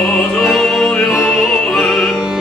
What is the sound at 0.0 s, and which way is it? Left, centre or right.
Music, centre.